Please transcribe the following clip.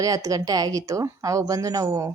10 ಗಂಟೆ ಆಗಿತ್ತು. ಅವಾಗ ಬಂದು ನಾವು.